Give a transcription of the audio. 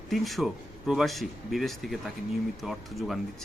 300 প্রবাসী বিদেশ থেকে তাকে নিয়মিত অর্থ যোগান দিচ্ছে।